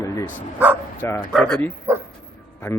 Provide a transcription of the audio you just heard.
열려 있습니다. 자, 개들이.